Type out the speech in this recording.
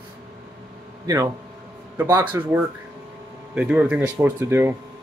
You know, the boxes work. They do everything they're supposed to do.